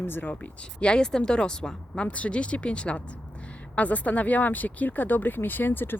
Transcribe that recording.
Zrobić. Ja jestem dorosła, mam 35 lat, a zastanawiałam się kilka dobrych miesięcy, czy